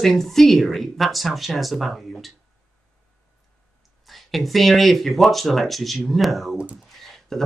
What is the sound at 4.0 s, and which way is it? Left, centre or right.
Speech, centre.